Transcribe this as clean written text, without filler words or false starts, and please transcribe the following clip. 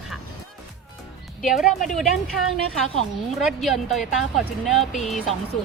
ค่ะ เดี๋ยวเรามาดูด้านข้างนะคะของรถยนต์ Toyota Fortuner ปี